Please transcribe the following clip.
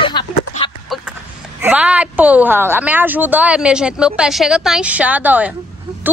Vai, porra. Me ajuda, olha, minha gente. Meu pé chega tá inchado, olha.